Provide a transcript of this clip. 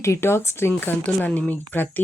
Detox drink ಅಂತೂ ನಾನು ನಿಮಗೆ ಪ್ರತಿ.